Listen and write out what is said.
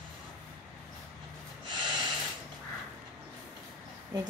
Ya.